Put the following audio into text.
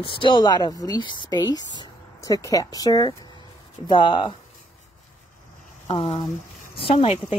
Still a lot of leaf space to capture the sunlight that they